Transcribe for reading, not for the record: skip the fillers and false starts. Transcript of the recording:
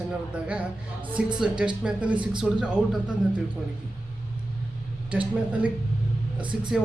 ಸಣ್ಣವರಿದ್ದಾಗ six, test ಮ್ಯಾಚ್ನಲ್ಲಿ six ಹೊಡೆದ್ರೆ out ಅಂತ ನಾವು ತಿಳ್ಕೊಂಡಿದ್ವಿ. ಟೆಸ್ಟ್ ಮ್ಯಾಚ್ನಲ್ಲಿ ಸಿಕ್ಸೇ.